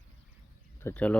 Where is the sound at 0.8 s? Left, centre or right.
Centre.